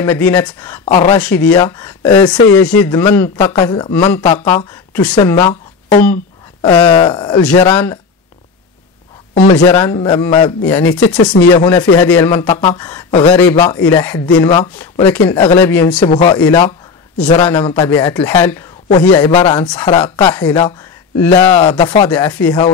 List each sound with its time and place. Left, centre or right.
0.0 s speech: centre
0.8 s speech: centre
1.2 s speech: centre
9.3 s speech: left